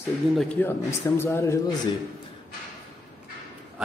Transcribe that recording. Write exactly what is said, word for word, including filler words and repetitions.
Seguindo aqui, ó, nós temos a área de lazer.